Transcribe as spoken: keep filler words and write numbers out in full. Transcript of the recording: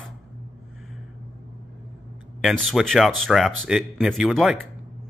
and switch out straps if you would like.